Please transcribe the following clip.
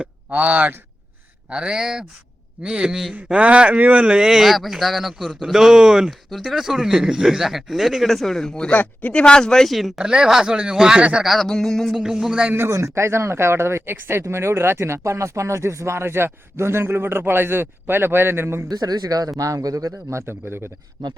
आठ. अरे मी आहे, मी. हा, मी म्हणलो एक. माझ्यापाशी जागा नको करू तुला. दोन. तुला तिकडे सोडून येईन मी. नाही, तिकडे सोडून तू उद्या. किती फास्ट पळशील? अरे लय फास्ट वळेल मी, वाऱ्यासारखा असा बुंग बुंग बुंग बुंग बुंग बुंग जाईन निघून. काय जाणार ना, काय वाटत, एक्साइटमेंट एवढी राहते ना, 50-50 टिप्स मारायच्या, 2-2 किलोमीटर पळायचं पहिल्या पहिल्यांदा. मग दुसऱ्या दिवशी काय होतं, माम का दुखत, मातम का दुखत मग.